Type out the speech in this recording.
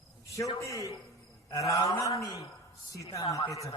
शेवटी रावणांनी सीता मातेचं.